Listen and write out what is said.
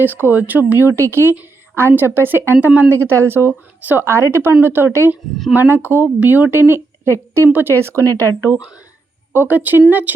చేసుకోవచ్చు బ్యూటీకి అని చెప్పేసి ఎంతమందికి తెలుసు? సో అరటిపండుతోటి మనకు బ్యూటీని రెట్టింపు చేసుకునేటట్టు ఒక చిన్న.